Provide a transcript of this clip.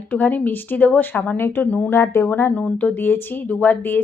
একটুখানি মিষ্টি দেবো, সামান্য একটু নুন আর দেবো না, নুন তো দিয়েছি, দুবার দিয়ে।